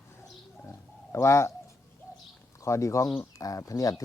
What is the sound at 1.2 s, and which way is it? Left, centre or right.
Speech, left.